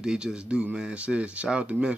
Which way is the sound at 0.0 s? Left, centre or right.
Centre.